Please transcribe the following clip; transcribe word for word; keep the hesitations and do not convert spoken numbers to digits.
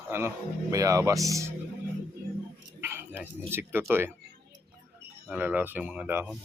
Ano, bayabas. Yan, insekto to eh. Nalalaos yung mga dahon.